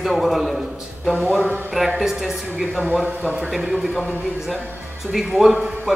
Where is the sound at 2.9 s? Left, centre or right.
Right.